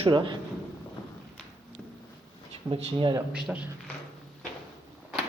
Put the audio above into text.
Şura. Çıkmak için yer yapmışlar.